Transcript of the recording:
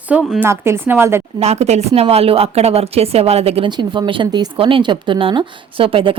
So నాకు తెలిసిన వాళ్ళు అక్కడ వర్క్ చేసే వాళ్ళ దగ్గర నుంచి ఇన్ఫర్మేషన్ తీసుకొని నేను చెప్తున్నాను. సో పెద్ద.